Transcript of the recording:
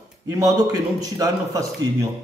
in modo che non ci danno fastidio.